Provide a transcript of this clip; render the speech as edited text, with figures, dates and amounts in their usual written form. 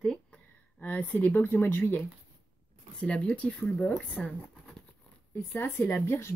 C'est les box du mois de juillet. C'est la Beautiful Box. Et ça, c'est la Birch.